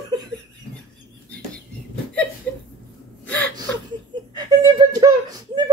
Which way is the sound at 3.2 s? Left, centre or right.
Centre.